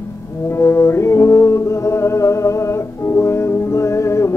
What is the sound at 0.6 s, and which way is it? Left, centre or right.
Music, left.